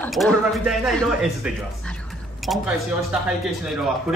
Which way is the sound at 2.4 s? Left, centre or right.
Centre.